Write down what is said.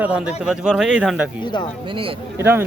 ধান দেখতে পাচ্ছি। বড় ভাই, এই ধানটা কি? এটা?